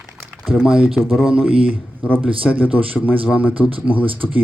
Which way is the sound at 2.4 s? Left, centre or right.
Centre.